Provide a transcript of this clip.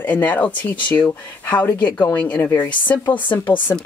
And that'll teach you how to get going in a very simple, simple, simple